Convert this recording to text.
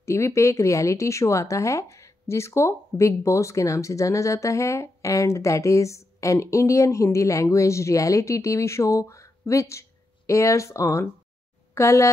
TV पे एक reality show आता है जिसको बिग बॉस के नाम से जाना जाता है and that is an Indian Hindi language reality TV show which airs on Colors.